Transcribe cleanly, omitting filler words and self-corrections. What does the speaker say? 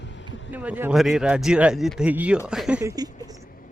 વરી રાજી રાજી થઈ ગયો.